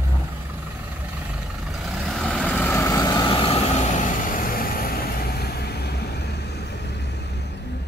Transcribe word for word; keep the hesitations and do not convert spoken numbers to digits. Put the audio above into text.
(no speech)